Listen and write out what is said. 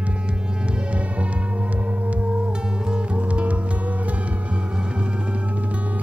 (no speech)